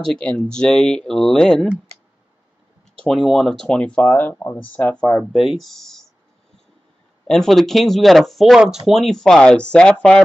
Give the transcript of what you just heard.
And Jay Lin, 21 of 25 on the Sapphire base. And for the Kings, we got a 4 of 25 Sapphire.